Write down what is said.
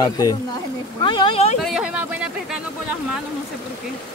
Ay, ay, ay. Pero yo soy más buena pescando con las manos, no sé por qué.